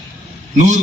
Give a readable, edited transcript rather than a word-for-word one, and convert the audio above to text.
100.